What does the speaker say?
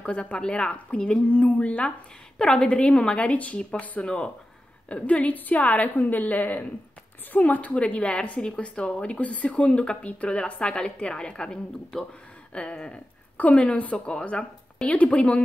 Cosa parlerà, quindi del nulla, però vedremo, magari ci possono deliziare con delle sfumature diverse di questo secondo capitolo della saga letteraria che ha venduto come non so cosa. Io tipo di